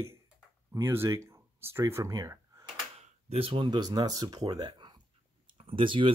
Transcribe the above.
music straight from here. This one does not support that. This